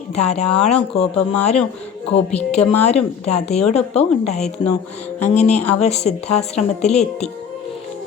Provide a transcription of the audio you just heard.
ധാരാളം ഗോപന്മാരും ഗോപികമാരും രാധയോടൊപ്പം ഉണ്ടായിരുന്നു. അങ്ങനെ അവർ സിദ്ധാശ്രമത്തിലെത്തി.